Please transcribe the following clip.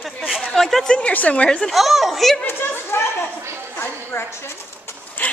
I'm like, that's in here somewhere, isn't it? Oh, here it is right. I'm Gretchen.